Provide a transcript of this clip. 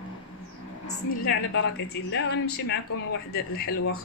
بسم الله على بركة الله. غنمشي معكم لواحد الحلوة.